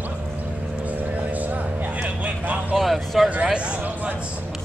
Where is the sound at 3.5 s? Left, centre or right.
Right.